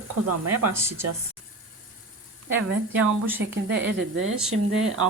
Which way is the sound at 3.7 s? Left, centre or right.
Right.